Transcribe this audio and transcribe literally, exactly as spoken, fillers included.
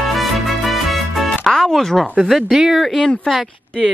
I was wrong. The deer, in fact, did.